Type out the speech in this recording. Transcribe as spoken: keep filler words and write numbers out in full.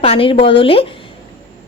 পানির বদলে।